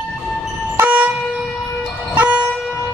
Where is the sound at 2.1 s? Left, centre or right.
Centre.